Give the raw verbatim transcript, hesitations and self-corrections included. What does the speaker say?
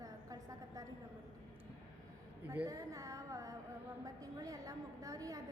ಕಳ್ಸಾಕತ್ತಾರ ರೀ ನಮಗೆ. ಈಗ ಮತ್ತು ನಾವು ಒಂಬತ್ತು ತಿಂಗಳು ಎಲ್ಲ ಮುಗ್ದಾವ್ರಿ ಅದು.